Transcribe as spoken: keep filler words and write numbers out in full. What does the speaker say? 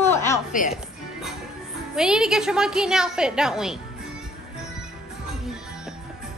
Outfit. We need to get your monkey an outfit, don't we?